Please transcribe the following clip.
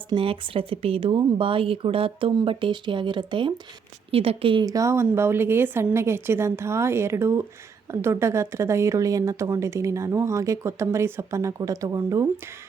Snacks recipe ಇದು. ಬಾಯಿಗೆ ಕೂಡ ತುಂಬ ಟೇಸ್ಟಿಯಾಗಿರುತ್ತೆ. ಇದಕ್ಕೆ ಈಗ ಒಂದು ಬೌಲಿಗೆ ಸಣ್ಣಗೆ ಹೆಚ್ಚಿದಂತಹ ಎರಡು ದೊಡ್ಡ ಗಾತ್ರದ ಈರುಳ್ಳಿಯನ್ನು ತೊಗೊಂಡಿದ್ದೀನಿ ನಾನು. ಹಾಗೆ ಕೊತ್ತಂಬರಿ ಸೊಪ್ಪನ್ನು ಕೂಡ ತೊಗೊಂಡು.